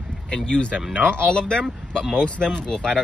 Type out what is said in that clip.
and use them. Not all of them, but most of them will flat out